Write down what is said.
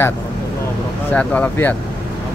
Sehat walafiat.